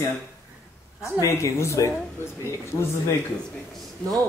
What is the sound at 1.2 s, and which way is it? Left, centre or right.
Speech, left.